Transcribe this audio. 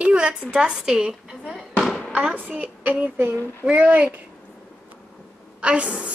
Ew, that's dusty. Is it? I don't see anything. We're like, I